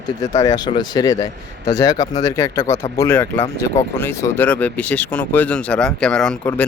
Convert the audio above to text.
তারে আসলে ছেড়ে দেয়। তা যাই হোক, আপনাদেরকে একটা কথা বলে রাখলাম যে কখনোই সৌদি আরবে বিশেষ কোনো প্রয়োজন ছাড়া ক্যামেরা অন করবেন।